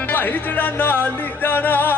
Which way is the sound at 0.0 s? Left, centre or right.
Left.